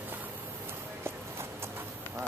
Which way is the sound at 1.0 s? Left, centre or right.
Right.